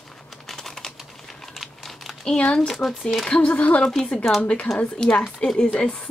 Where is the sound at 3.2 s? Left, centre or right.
Left.